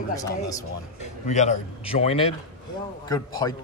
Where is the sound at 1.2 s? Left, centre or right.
Left.